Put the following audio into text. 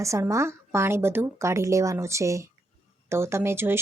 વાસણમાં પાણી બધું કાઢી લેવાનું છે. તો તમે જોઈ